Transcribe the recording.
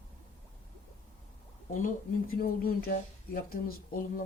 Onu mümkün olduğunca yaptığımız olumlama.